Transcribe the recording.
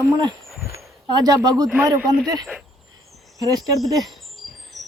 ராஜா பகூத் மாதிரி உட்காந்துட்டு ரெஸ்ட் எடுத்துகிட்டு.